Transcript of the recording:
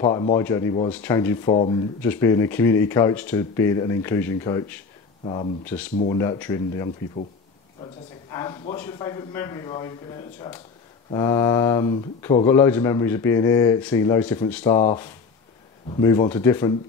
Part of my journey was changing from just being a community coach to being an inclusion coach, just more nurturing the young people. Fantastic. And what's your favourite memory while you've been at the trust? Cool, I've got loads of memories of being here, seeing loads of different staff, move on to different